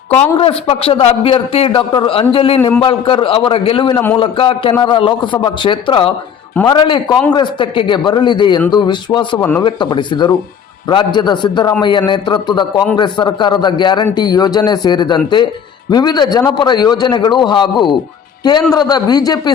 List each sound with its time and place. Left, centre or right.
0.3 s a man's voice: left
2.6 s a man's voice: centre
2.8 s a man's voice: left